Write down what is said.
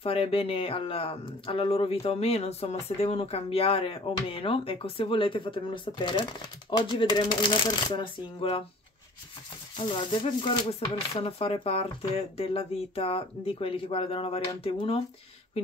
Fare bene alla loro vita o meno, insomma, se devono cambiare o meno. Ecco, se volete fatemelo sapere. Oggi vedremo una persona singola. Allora, deve ancora questa persona fare parte della vita di quelli che guardano la variante 1? Quindi